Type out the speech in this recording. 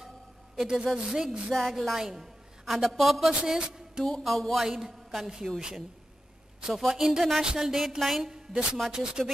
It is a zigzag line, and the purpose is to avoid confusion. So for international dateline, this much is to be.